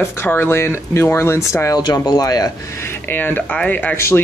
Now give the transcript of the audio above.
Carlyn New Orleans style jambalaya. And I actually